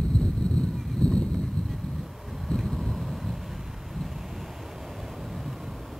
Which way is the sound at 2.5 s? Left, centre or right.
Centre.